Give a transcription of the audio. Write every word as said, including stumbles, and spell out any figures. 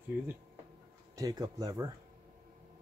Through the take-up lever.